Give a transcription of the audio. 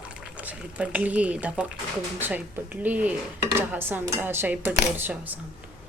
शाई पडली, धपक करून शाई पडली. चहा सांडला, शाई पडल्यावर चहा सांडला.